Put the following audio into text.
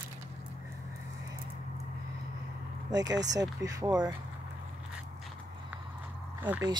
Like I said before, I'll be